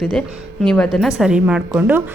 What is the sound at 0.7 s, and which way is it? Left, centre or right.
A woman's voice, centre.